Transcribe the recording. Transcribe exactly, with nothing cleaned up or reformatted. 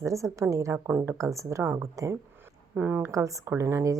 ಸ್ವಲ್ಪ ನೀರು ಹಾಕ್ಕೊಂಡು ಕಲಸಿದ್ರೂ ಆಗುತ್ತೆ. ಕಲಿಸ್ಕೊಳ್ಳಿ. ನಾನು.